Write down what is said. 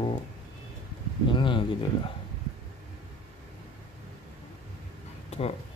ini gitu loh. Untuk.